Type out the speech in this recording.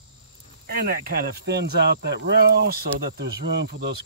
And that kind of thins out that row so that there's room for those